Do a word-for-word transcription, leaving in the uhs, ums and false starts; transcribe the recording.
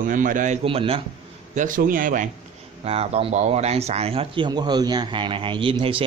em đê của mình á rớt xuống nha các bạn, là toàn bộ đang xài hết chứ không có hư nha. Hàng này hàng zin theo xe.